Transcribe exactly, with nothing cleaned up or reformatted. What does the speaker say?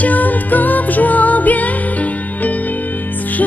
Dzieciątko w żłobie.